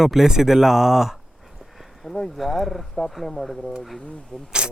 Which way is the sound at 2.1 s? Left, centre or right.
Left.